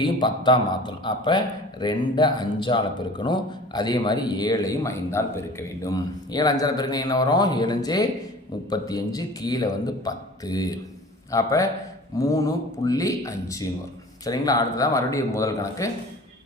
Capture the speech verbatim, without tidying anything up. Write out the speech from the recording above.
பத்தாக மாற்றணும். அப்போ ரெண்டை அஞ்சால் பெருக்கணும். அதே மாதிரி ஏழையும் ஐந்தால் பெருக்க வேண்டும். ஏழு அஞ்சால் பெருக்கணும், என்ன வரும்? ஏழஞ்சு முப்பத்தி அஞ்சு, கீழே வந்து பத்து. அப்போ மூணு புள்ளி அஞ்சுன்னு வரும். சரிங்களா? அடுத்ததான் மறுபடியும் முதல் கணக்கு.